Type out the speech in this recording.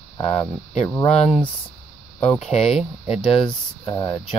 It runs okay. It does jump.